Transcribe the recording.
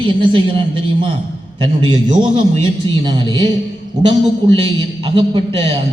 என்ன செய்கிறான் தெரியுமா? தன்னுடைய யோக முயற்சியினாலே உடம்புக்குள்ளே அகப்பட்ட அந்த